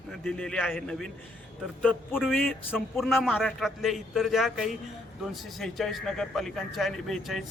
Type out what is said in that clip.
दिलेली आहे नवीन. तर तत्पूर्वी संपूर्ण महाराष्ट्रातले इतर ज्या काही 246 नगरपालिकांच्या आणि 42.